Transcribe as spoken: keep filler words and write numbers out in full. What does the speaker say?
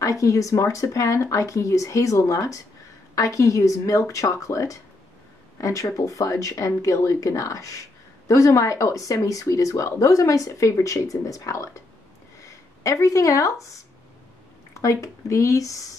I can use marzipan, I can use hazelnut, I can use milk chocolate, and triple fudge and gilded ganache. Those are my, oh, semi-sweet as well. Those are my favorite shades in this palette. Everything else, like these.